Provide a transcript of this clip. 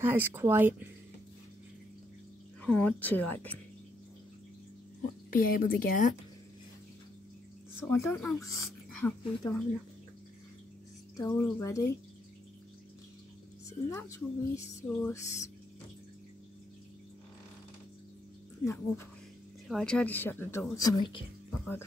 That is quite hard to like be able to get. So I don't know how we don't have enough stone already. So natural resource. No. So I tried to shut the door to make it look like.